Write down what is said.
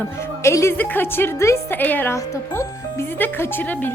Eliz'i kaçırdıysa eğer ahtapot bizi de kaçırabilir.